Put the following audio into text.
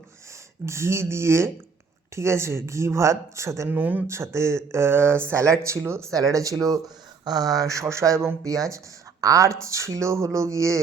ঘি দিয়ে, ঠিক আছে, ঘি ভাত, সাথে নুন, সাথে স্যালাড ছিল। স্যালাডে ছিল শসা এবং পেঁয়াজ। আর ছিল হলো গিয়ে।